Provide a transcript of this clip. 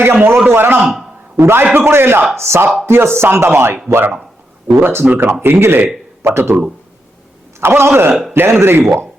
മോളോട്ട് വരണം. ഉടായ്പ കൂടെയല്ല, സത്യസന്ധമായി വരണം, ഉറച്ചു നിൽക്കണം, എങ്കിലേ പറ്റത്തുള്ളൂ. അപ്പൊ നമുക്ക് ലേഖനത്തിലേക്ക് പോവാം.